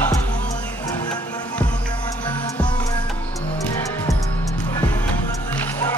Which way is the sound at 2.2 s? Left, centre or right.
Centre.